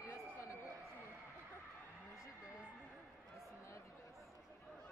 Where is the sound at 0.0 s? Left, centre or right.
Left.